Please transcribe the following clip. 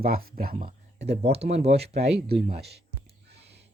বাফ ব্রাহ্মা। এদের বর্তমান বয়স প্রায় 2 মাস।